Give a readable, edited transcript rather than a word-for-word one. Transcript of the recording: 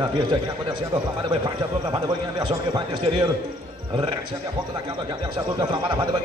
Na pista aqui acontecendo, trabalho bem parte a dupla, vai boi Emerson que vai desteireiro. Recebe a ponta da cauda, já desce a dupla, trabalha, vai.